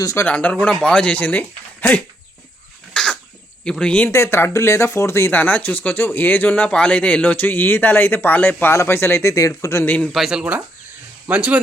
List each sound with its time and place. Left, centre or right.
0.3 s speech: centre
2.9 s a sound: centre
3.6 s speech: centre
4.1 s speech: left
5.3 s speech: left
6.7 s speech: centre
8.7 s speech: left
9.8 s speech: left
10.1 s speech: centre
11.3 s speech: right